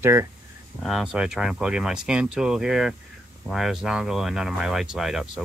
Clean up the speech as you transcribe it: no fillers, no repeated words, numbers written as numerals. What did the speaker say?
So I try and plug in my scan tool here, wireless dongle, and none of my lights light up. So